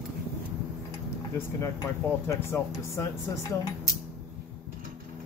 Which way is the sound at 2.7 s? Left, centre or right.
Left.